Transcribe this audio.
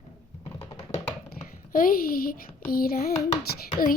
Ay, iğrenç. Ay.